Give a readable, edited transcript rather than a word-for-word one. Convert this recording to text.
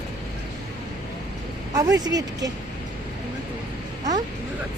А ви звідки? А?